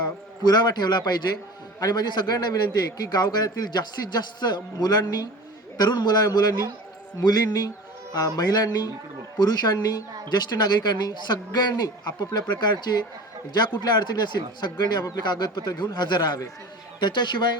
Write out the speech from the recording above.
पुरावा ठेवला पाहिजे. आणि माझी सगळ्यांना विनंती आहे की गावकऱ्यातील जास्तीत जास्त मुलांनी, तरुण मुलांनी, मुलींनी, महिलांनी, पुरुषांनी, ज्येष्ठ नागरिकांनी, सगळ्यांनी आपापल्या प्रकारचे ज्या कुठल्या अडचणी असतील सगळ्यांनी आपापले कागदपत्र घेऊन हजर राहावे. त्याच्याशिवाय.